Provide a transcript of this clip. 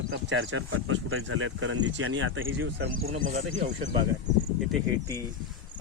4-4, 5-5 फुटाची झाले आहेत करंजीची. आणि आता ही जी संपूर्ण बघा, ही औषध बाग आहे. इथे हेटी.